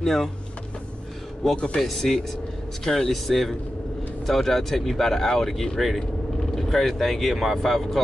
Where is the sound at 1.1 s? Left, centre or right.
Centre.